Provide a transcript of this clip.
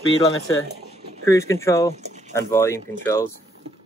Speed limiter, cruise control and volume controls.